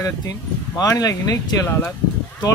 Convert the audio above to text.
கழகத்தின் மாநில இணைச் செயலாளர்.